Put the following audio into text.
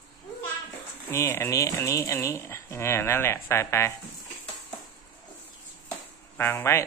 นี่ อันนี้ อันนี้ อันนี้ นั่นแหละ ใส่ไป วางไว้